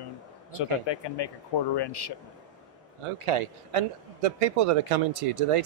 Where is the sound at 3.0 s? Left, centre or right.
Right.